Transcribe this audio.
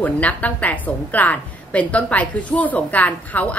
นับตั้งแต่สงกรานต์เป็นต้นไปคือช่วงสงกรานต์เขา